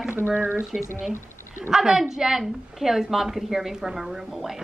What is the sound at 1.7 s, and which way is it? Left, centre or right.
A woman's voice, centre.